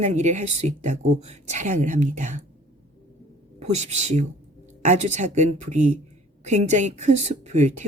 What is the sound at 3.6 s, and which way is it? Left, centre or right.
Speech, right.